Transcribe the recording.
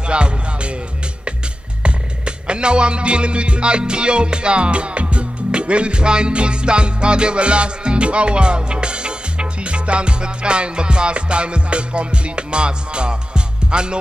I was there. And now I'm dealing with Ethiopia, where we find T stand for the everlasting power. T stands for time, because time is the complete master. And no